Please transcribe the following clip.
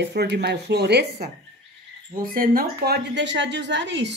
Flor de Maio floresça, você não pode deixar de usar isso.